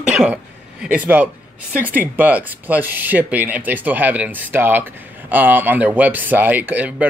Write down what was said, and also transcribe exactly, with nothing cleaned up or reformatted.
It's about sixty bucks plus shipping if they still have it in stock um, on their website.